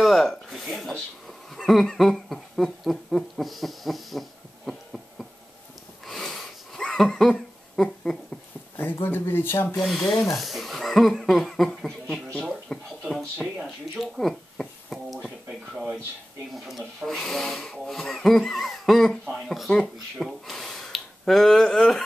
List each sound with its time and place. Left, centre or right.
0.0 s speech: centre
1.6 s a sound: centre
6.0 s sniff: centre
6.9 s laughter: centre
8.9 s speech: left
9.8 s speech: centre
13.4 s speech: centre
14.0 s speech: centre